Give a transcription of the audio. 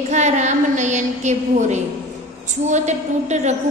દેખા રામ નયન કે ભોરે, છુઅત તૂટ રઘુ.